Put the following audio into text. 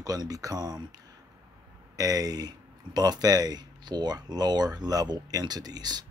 Going to become a buffet for lower level entities.